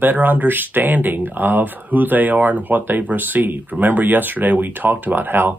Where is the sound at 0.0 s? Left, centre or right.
Right.